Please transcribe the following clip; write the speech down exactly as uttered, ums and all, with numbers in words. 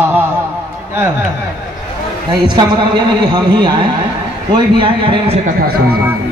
नहीं, इसका मतलब यह नहीं कि हम ही आए, कोई भी आए प्रेम से कथा सुन।